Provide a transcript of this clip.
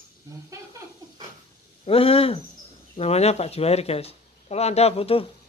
Namanya Pak Juwair guys. Kalau Anda butuh